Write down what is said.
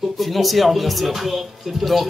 Financière, bien sûr. Donc,